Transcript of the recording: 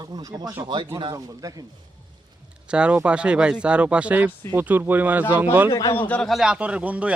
কোনো সমস্যা হয় কিনা। জঙ্গল দেখেন। চারোপাশেই ভাই, চারোপাশেই প্রচুর পরিমাণে জঙ্গল। কেমন যেন খালি আতরের গন্ধই।